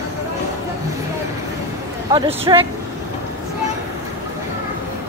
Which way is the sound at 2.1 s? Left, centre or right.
Centre.